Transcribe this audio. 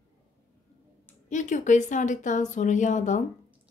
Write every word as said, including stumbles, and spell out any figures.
İlk yufkayı serdikten sonra yağdan